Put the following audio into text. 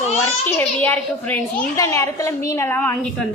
Work ஹெவியாக இருக்குது friends. இந்த நேரத்தில் மீனெல்லாம் வாங்கிட்டு வந்து.